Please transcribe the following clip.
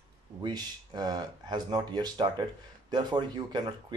which has not yet started. Therefore, you cannot create.